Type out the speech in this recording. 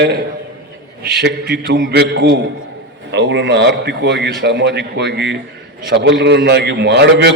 ಶಕ್ತಿ ತುಂಬಬೇಕು, ಅವರನ್ನು ಆರ್ಥಿಕವಾಗಿ, ಸಾಮಾಜಿಕವಾಗಿ ಸಬಲರನ್ನಾಗಿ ಮಾಡಬೇಕು.